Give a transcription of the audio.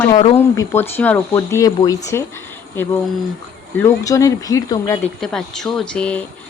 চরম বিপদসীমার ওপর দিয়ে বইছে এবং লোকজনের ভিড় তোমরা দেখতে পাচ্ছ যে।